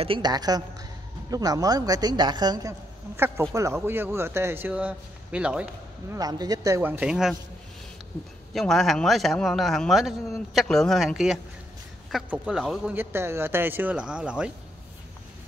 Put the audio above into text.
Tiến đạt hơn, lúc nào mới cũng cải tiến đạt hơn chứ, khắc phục cái lỗi của GT hồi xưa bị lỗi, nó làm cho ZT hoàn thiện hơn, chứ không phải hàng mới xài không ngon đâu, hàng mới nó chất lượng hơn hàng kia, khắc phục cái lỗi của ZT GT xưa lỗi.